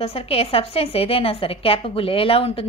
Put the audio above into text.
వచ్చేసరికి ఏ సబ్స్టెన్స్ ఏదైనా సరే క్యాపబుల్ ఎలా ఉంటుంది?